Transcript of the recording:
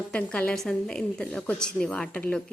మొత్తం కలర్స్ అంతా ఇంతలోకి వచ్చింది వాటర్లోకి.